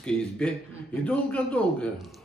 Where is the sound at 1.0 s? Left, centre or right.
Centre.